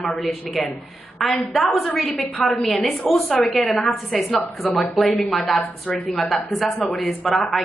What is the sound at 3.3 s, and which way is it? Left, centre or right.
A woman's voice, centre.